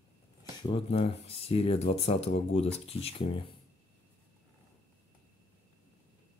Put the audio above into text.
Еще одна серия 20-го года с птичками.